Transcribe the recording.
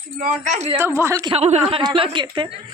তো বল কেমন লাগলো খেতে?